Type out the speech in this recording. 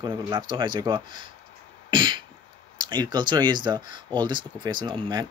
Livestock ꯍꯥꯏꯁꯦꯀꯣ. Agriculture is the oldest occupation of man.